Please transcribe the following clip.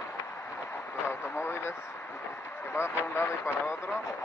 Los automóviles que van por un lado y para otro.